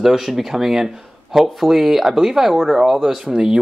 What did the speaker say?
Those should be coming in. Hopefully, I believe I order all those from the